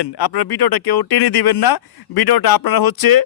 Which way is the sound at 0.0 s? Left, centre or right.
Left.